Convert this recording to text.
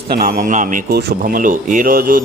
నామమున మీకు శుభములు. ఈరోజు.